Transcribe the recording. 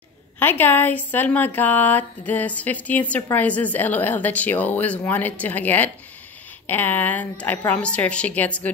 Hi guys, Salma got this 15 surprises LOL that she always wanted to get, and I promised her if she gets good